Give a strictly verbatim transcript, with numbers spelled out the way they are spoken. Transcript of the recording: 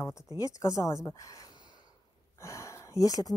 Вот это есть, казалось бы, если это